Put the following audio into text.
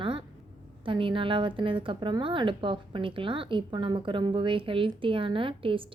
தண்ணி நல்லா வற்றினதுக்கப்புறமா அடுப்பு ஆஃப் பண்ணிக்கலாம். இப்போ நமக்கு ரொம்பவே ஹெல்த்தியான டேஸ்டி.